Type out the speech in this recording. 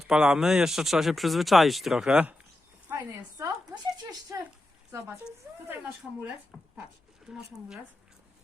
Odpalamy, jeszcze trzeba się przyzwyczaić trochę. Fajny jest, co? No siedź jeszcze. Zobacz, tutaj masz hamulec. Patrz, tu masz hamulec.